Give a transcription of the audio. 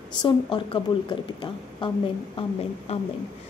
सुन और कबूल कर पिता। आमेन, आमेन, आमेन।